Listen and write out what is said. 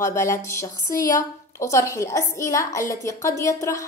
المقابلات الشخصية وطرح الأسئلة التي قد يطرحها.